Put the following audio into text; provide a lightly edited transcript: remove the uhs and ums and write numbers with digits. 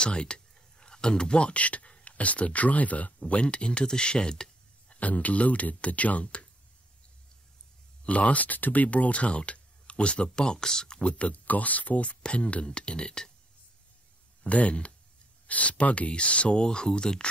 Sight and watched as the driver went into the shed and loaded the junk. Last to be brought out was the box with the Gosforth pendant in it. Then Spuggy saw who the